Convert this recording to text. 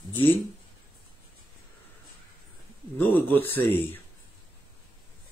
День, Новый год царей.